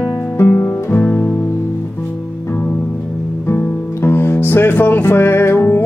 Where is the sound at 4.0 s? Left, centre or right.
Left.